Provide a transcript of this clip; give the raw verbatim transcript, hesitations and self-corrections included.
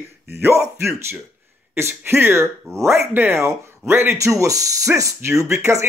Your future is here right now, ready to assist you, because